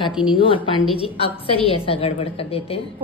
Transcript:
खाती नहीं हूँ और पांडे जी अक्सर ही ऐसा गड़बड़ कर देते हैं।